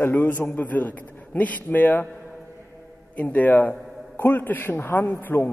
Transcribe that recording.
Erlösung bewirkt. Nicht mehr in der kultischen Handlung.